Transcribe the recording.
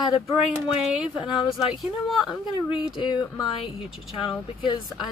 I had a brainwave and I was like, you know what, I'm gonna redo my YouTube channel because I